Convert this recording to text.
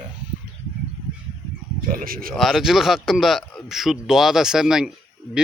Çalışır. Arıcılık hakkında şu doğada senden bir